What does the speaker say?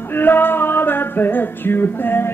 Lord, I bet you have.